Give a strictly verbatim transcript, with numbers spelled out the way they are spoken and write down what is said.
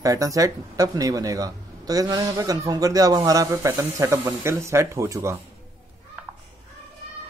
Pattern setup नहीं बनेगा। तो गाइस मैंने यहाँ पे कंफर्म कर दिया। अब हमारा यहाँ पे पैटर्न सेटअप बनकर सेट हो चुका।